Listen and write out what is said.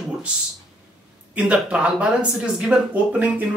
Goods. In the trial balance, it is given opening inventory.